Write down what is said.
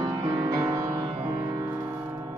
(no speech)